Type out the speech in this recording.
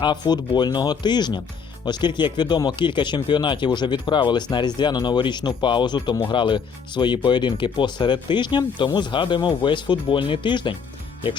А футбольного тижня. Оскільки, як відомо, кілька чемпіонатів уже відправились на різдвяно-новорічну паузу, тому грали свої поєдинки посеред тижня, тому згадуємо весь футбольний тиждень. Якщо